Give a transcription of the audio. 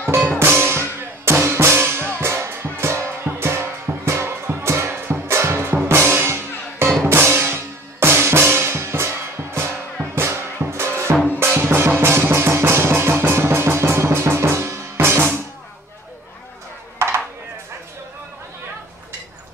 (no speech)